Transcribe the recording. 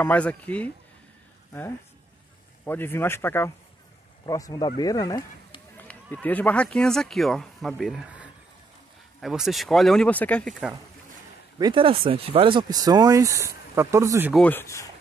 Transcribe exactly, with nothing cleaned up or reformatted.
Mais aqui, né? Pode vir mais pra cá, próximo da beira, né? E tem as barraquinhas aqui, ó, na beira. Aí você escolhe onde você quer ficar. Bem interessante, várias opções para todos os gostos.